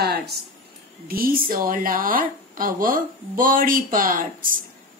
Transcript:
These all are our body parts.